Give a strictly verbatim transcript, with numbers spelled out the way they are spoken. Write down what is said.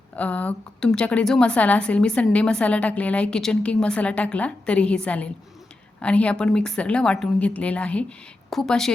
तुमच्याकडे जो मसाला असेल, मी संडे मसाला टाकलेला आहे, किचन किंग मसाला टाकला तरीही चालेल. आणि हे आपण मिक्सरला वाटून घेतलेलं आहे. खूप असे.